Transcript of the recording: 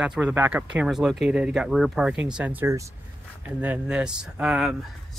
That's where the backup camera is located. You got rear parking sensors, and then this.